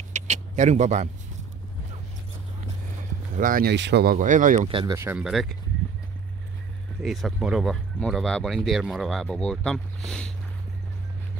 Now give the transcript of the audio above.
Gyerünk, babám! A lánya is lovagol. Nagyon kedves emberek. Észak-Moravában, én Dél-Moravában voltam.